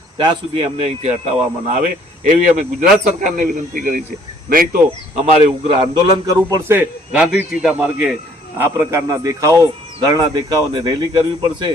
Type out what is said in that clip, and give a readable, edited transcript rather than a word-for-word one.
ત્યાં સુધી અમને અહીંથી હટાવવામાં ના આવે એવી અમે ગુજરાત સરકારને વિનંતી કરી છે. નહીં તો અમારે ઉગ્ર આંદોલન કરવું પડશે. ગાંધી ચીતા માર્ગે આ પ્રકારના દેખાવો, ધરણા દેખાવો અને રેલી કરવી પડશે.